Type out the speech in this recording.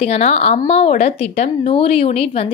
பார்த்தீங்கன்னா அம்மாவோட திட்டம் 100 யூனிட் வந்து.